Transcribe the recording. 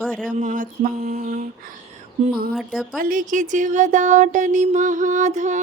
పరమాత్మ. మాట పలికి జీవదాటని మహాధా.